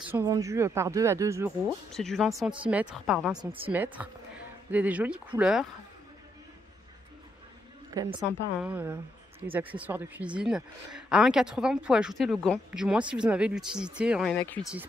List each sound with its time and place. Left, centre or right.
0.1 s speech: centre
1.9 s speech: centre
3.3 s a woman's voice: centre
3.7 s speech: centre
7.9 s a woman's voice: centre